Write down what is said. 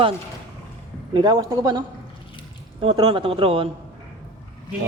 Nanggawas na ko ba, no? Itong otrohon ba? Itong otrohon.